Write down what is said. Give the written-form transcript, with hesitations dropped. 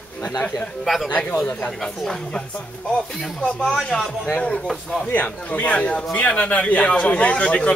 Mert nekem az a kedvenc. A fiúk a bányában dolgoznak. Milyen? Milyen energiával működik a